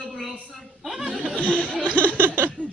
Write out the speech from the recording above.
Добрался.